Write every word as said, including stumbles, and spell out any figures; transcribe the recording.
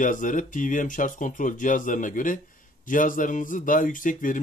Cihazları P W M şarj kontrol cihazlarına göre cihazlarınızı daha yüksek verimli.